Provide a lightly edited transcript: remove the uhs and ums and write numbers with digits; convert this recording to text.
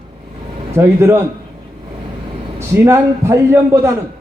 저희들은 지난 8년보다는